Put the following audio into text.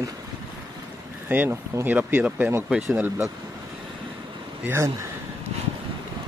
Ayan oh, ang hirap-hirap kaya mag personal vlog. Ayan.